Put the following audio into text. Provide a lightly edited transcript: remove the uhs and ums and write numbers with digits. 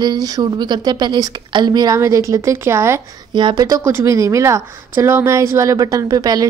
Shoot भी करते हैं। पहले इस अलमीरा में देख लेते हैं क्या है। यहाँ पे तो कुछ भी नहीं मिला। चलो मैं इस वाले बटन पे पहले।